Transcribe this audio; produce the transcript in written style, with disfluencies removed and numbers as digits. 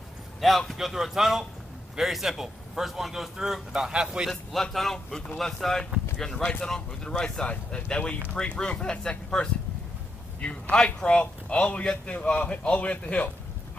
Now, you go through a tunnel, very simple. First one goes through about halfway this left tunnel, move to the left side. If you're in the right tunnel, move to the right side. That way you create room for that second person. You high crawl all the way up the hill.